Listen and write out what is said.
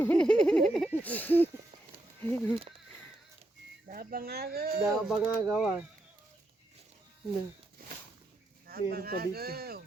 Dabangagaw. Dabangagaw ah. Na. Meron pa dito.